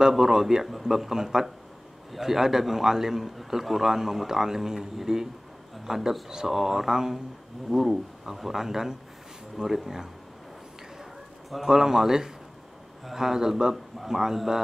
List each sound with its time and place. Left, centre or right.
0.1 s a man's voice: centre
9.6 s speech: right
11.5 s a man's voice: centre